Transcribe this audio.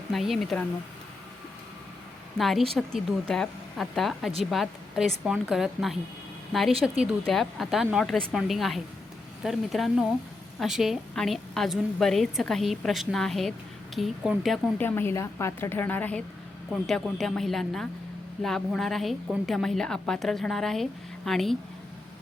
नाही आहे मित्रांनो. नारी शक्ती दूत ॲप आता अजिबात रेस्पॉन्ड करत नाही. नारी शक्ती दूत ॲप आता not responding आहे. तर मित्रांनो, असे आणि अजून बरेच काही प्रश्न आहेत की कोणत्या कोणत्या महिला पात्र ठरणार आहेत, कोणत्या कोणत्या महिलांना लाभ होणार आहे, कोणत्या महिला अपात्र ठरणार आहे आणि.